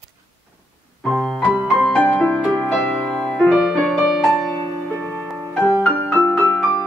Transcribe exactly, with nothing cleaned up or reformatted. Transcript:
(no speech)